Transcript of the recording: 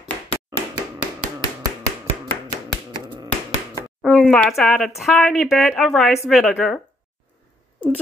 Let's add a tiny bit of rice vinegar.